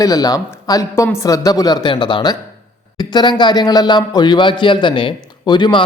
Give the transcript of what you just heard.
െല്ലാം അല്പം ശ്രദ്ധ പുലർത്തേണ്ടതാണ്. ഇത്തരം കാര്യങ്ങളെല്ലാം ഒഴിവാക്കിയാൽ തന്നെ ഒരു